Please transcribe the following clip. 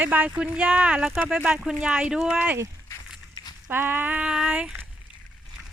บายคุณย่าแล้วก็ bye bye คุณยายด้วย Bye.